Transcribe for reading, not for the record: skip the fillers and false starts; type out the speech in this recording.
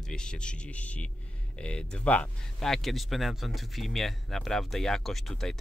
232. Tak, kiedyś wspominałem w tym filmie, naprawdę jakość tutaj.